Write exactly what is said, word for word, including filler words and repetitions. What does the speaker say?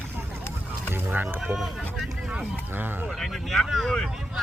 ทีมงานกับผม อ่า